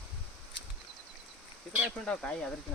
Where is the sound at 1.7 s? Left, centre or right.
Centre.